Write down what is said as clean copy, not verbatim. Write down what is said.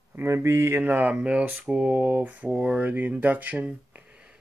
I'm going to be in middle school for the induction.